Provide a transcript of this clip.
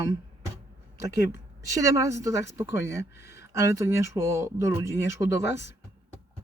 Takie 7 razy to tak spokojnie, ale to nie szło do ludzi, nie szło do was.